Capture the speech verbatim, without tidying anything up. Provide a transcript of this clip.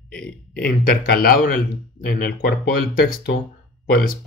Intercalado en el, en el cuerpo del texto puedes